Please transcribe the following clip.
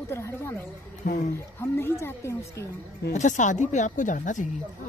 उतरहरिया में हम नहीं जाते हैं उसके यहाँ। अच्छा, शादी पे आपको जाना चाहिए।